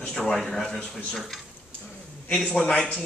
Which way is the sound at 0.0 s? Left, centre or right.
Centre.